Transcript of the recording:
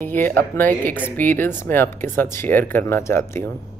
ये अपना एक एक्सपीरियंस मैं आपके साथ शेयर करना चाहती हूँ।